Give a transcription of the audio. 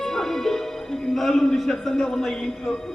ఇన్నాళ్ళు నిశ్శబ్దంగా ఉన్న ఈ ఇంట్లో.